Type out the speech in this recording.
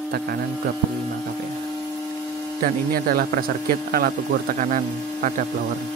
Tekanan 25 kPa. Dan ini adalah pressure gauge alat ukur tekanan pada blower.